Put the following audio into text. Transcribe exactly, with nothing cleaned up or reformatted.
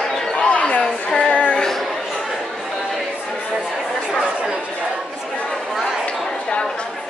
I know her.